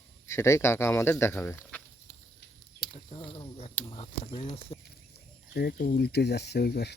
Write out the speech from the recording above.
সেটাই কাকা আমাদের দেখাবে। উল্টে যাচ্ছে ওই পাশে।